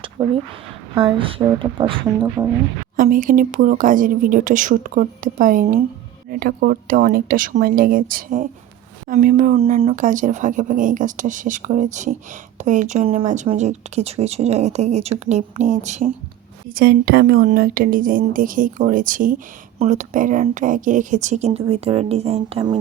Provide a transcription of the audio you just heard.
করি আর সে ওটা পছন্দ করে। আমি এখানে পুরো কাজের ভিডিওটা শ্যুট করতে পারিনি, এটা করতে অনেকটা সময় লেগেছে। আমি আমার অন্যান্য কাজের ফাঁকে ফাঁকে এই কাজটা শেষ করেছি, তো এর জন্য মাঝে মাঝে কিছু কিছু জায়গা থেকে কিছু ক্লিপ নিয়েছি। ডিজাইনটা আমি অন্য একটা ডিজাইন দেখেই করেছি, মূলত প্যাটার্নটা একই রেখেছি কিন্তু ভিতরের ডিজাইনটা আমি।